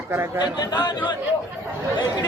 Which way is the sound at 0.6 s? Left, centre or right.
Left.